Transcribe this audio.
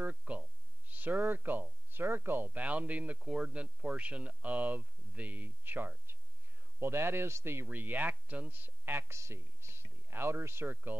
Circle, circle, circle, bounding the coordinate portion of the chart. Well, that is the reactance axes. The outer circle.